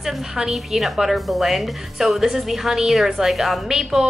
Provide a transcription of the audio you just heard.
Honey peanut butter blend. So this is the honey. There's like a maple.